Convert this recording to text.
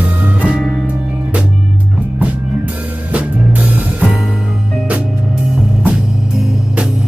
(no speech)